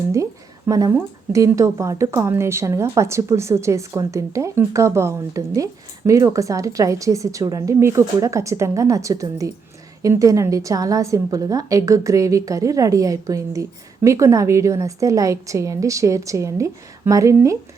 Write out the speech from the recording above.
మనము దీంతో పాటు కాంబినేషన్గా పచ్చి పులుసు చేసుకొని తింటే ఇంకా బాగుంటుంది. మీరు ఒకసారి ట్రై చేసి చూడండి, మీకు కూడా ఖచ్చితంగా నచ్చుతుంది. ఇంతేనండి, చాలా సింపుల్గా egg gravy curry ready అయిపోయింది. మీకు నా వీడియో నచ్చితే లైక్ చేయండి, షేర్ చేయండి. మరిన్ని